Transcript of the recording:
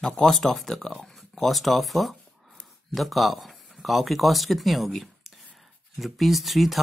Now cost of the cow, cost of the cow, cow की cost कितनी होगी? Rupees